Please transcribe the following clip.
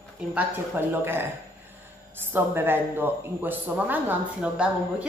Infatti è quello che sto bevendo in questo momento, anzi lo bevo un pochino.